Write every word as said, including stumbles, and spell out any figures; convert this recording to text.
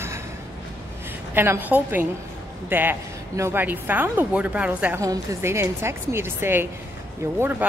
And I'm hoping that nobody found the water bottles at home, 'cause they didn't text me to say your water bottle.